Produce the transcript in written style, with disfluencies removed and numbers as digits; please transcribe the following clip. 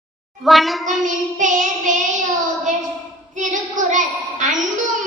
வணக்கம், என் பெயர் வே யோகேஷ். திருக்குறள். அன்பு.